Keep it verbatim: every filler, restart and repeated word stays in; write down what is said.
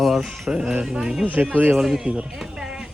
আবার পরিষ্কার করে আবার বিক্রি করে।